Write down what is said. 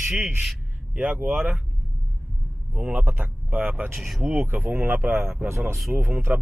X. E agora vamos lá para Tijuca, vamos lá para Zona Sul, vamos trabalhar.